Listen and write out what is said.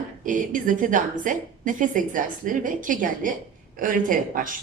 Biz de tedavimize nefes egzersizleri ve Kegel'le öğreterek başlıyoruz.